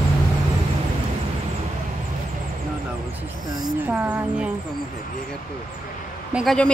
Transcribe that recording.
No, la bolsa está dañada. Está dañada. Cómo se riega todo. Venga, yo